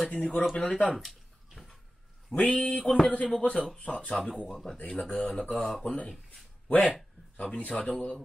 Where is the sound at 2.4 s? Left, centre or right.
Left.